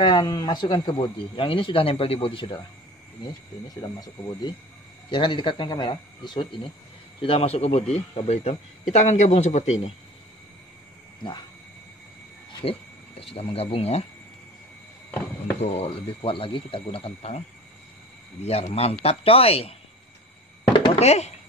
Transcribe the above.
Akan masukkan ke bodi. Yang ini sudah nempel di bodi, saudara. Ini seperti ini sudah masuk ke bodi. Silahkan didekatkan kamera, di shoot ini sudah masuk ke bodi kabel hitam. Kita akan gabung seperti ini. Nah, oke, kita sudah menggabungnya. Untuk lebih kuat lagi kita gunakan tang biar mantap coy. Oke.